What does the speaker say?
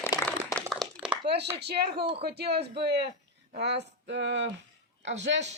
В першу чергу хотілося б, а вже ж.